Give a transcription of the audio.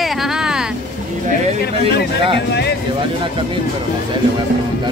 Ajá. Y la Eddie me dijo, mira, llevarle una camisa, pero no sé, le voy a preguntar.